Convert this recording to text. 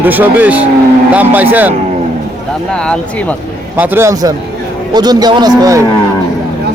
220। দাম পাইছেন? দাম না, আনছি মাত্র। মাত্রই আনছেন। ওজন কেমন আছে ভাই?